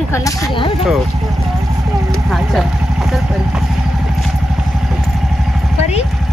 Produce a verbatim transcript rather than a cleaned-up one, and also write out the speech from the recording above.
लक्ष द्या. हो. हा, चल चल परी. परी.